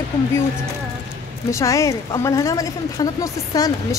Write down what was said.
الكمبيوتر؟ مش عارف. امال هنعمل إيه في امتحانات نص السنة؟ مش.